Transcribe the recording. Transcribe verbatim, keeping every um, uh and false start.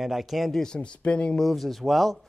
And I can do some spinning moves as well.